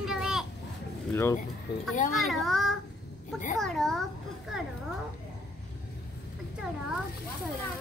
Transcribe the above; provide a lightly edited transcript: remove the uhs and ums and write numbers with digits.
పక్కడో పక్కడో పక్కడో పక్కడో.